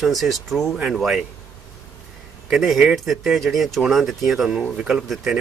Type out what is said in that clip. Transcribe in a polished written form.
Is true and why? کہندے ہیٹھ دتے جیہڑیاں چوناں دتیاں تہانوں، وکلپ دتے نیں۔